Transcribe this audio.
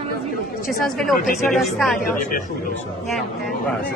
Ci sono sviluppi sullo stadio? Niente.